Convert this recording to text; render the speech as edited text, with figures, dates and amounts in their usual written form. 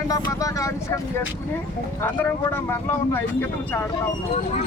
జెండా పతాక ఆవిష్కరణ చేసుకుని అందరం కూడా మనలో ఉన్న ఐక్యతను చాటుతా ఉన్నాం.